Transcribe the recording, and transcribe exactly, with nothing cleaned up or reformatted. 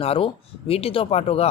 వీటితో పాటుగా.